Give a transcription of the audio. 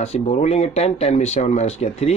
से बोरो लेंगे 10, 10 में 7 माइनस किया 3।